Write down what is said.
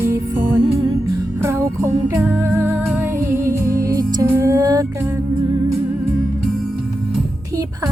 ฝน เราคงได้ เจอกัน ที่ผา